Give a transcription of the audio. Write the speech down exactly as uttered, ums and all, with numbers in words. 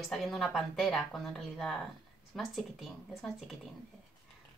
Está viendo una pantera cuando en realidad es más chiquitín, es más chiquitín.